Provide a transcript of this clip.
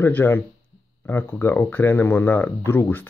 Uređaja. Ako ga okrenemo na drugu stranu.